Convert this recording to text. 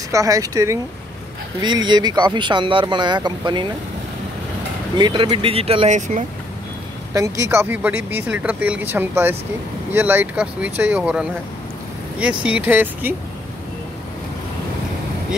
इसका है steering wheel, ये भी काफ़ी शानदार बनाया कंपनी ने। मीटर भी डिजिटल है इसमें। टंकी काफ़ी बड़ी, 20 लीटर तेल की क्षमता है इसकी। ये लाइट का स्विच है, ये हॉर्न है, ये सीट है इसकी। ये।